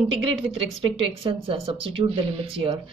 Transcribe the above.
Integrate with respect to x and substitute the limits here.